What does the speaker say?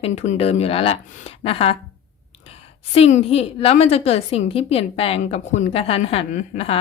เป็นทุนเดิมอยู่แล้วแหละนะคะ สิ่งที่แล้วมันจะเกิดสิ่งที่เปลี่ยนแปลงกับคุณกระทันหันนะคะ